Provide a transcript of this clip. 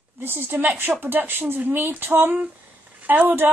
This is the Mekshop Productions with me, Tom Elder.